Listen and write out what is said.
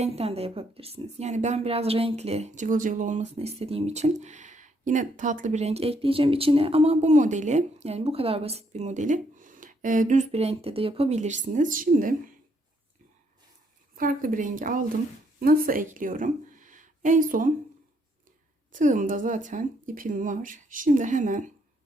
Renkten de yapabilirsiniz. Yani ben biraz renkli, cıvıl cıvıl olmasını istediğim için yine tatlı bir renk ekleyeceğim içine ama bu modeli, yani bu kadar basit bir modeli düz bir renkte de yapabilirsiniz. Şimdi farklı bir rengi aldım. Nasıl ekliyorum? En son tığımda zaten ipim var. Şimdi hemen